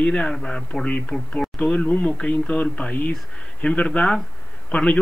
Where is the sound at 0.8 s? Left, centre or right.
Left.